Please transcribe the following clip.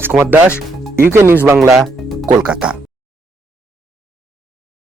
Kumar Das, UK news Bangla, Kolkata.